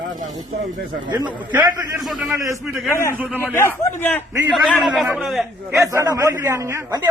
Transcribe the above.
என்ன கேட்டு சொல்றேன், எஸ்பி கிட்ட கேட்டு சொல்றேன் இல்லையா? கேஸ் போட்டுங்க. நீங்க பேசுறீங்க. கேஸ் வேண்டாம், போட்டுங்க. வண்டியை.